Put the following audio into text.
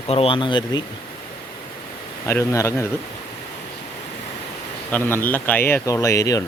കുറവാണെന്ന് കരുതി ആരും ഒന്നും ഇറങ്ങരുത്. കാരണം നല്ല കയയൊക്കെ ഉള്ള ഏരിയ ഉണ്ട്.